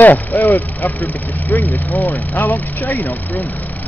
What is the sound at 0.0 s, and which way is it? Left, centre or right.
Speech, left.